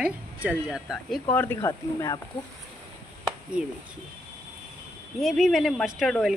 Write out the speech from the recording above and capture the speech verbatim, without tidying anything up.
चल जाता। एक और दिखाती हूँ मैं आपको, ये देखिए, ये भी मैंने मस्टर्ड ऑयल।